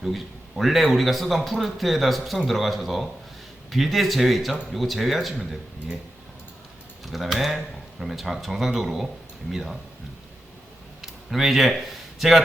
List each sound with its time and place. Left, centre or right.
0.0 s a man's voice: centre
7.0 s a man's voice: centre
11.0 s speech: centre